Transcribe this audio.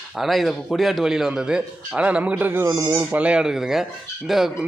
ஆனால் இதை கொடியாட்டு வழியில் வந்தது. ஆனால் நம்மக்கிட்ட இருக்கிற 2-3 பள்ளையாடு இருக்குதுங்க. இந்த.